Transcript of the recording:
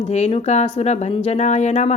ధేనుకాసురభంజనాయ నమః.